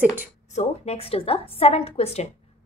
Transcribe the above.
It. So next is the seventh question.